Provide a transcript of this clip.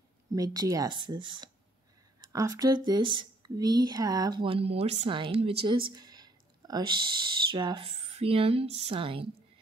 Mydriasis. After this, we have one more sign, which is a Shroffleon sign.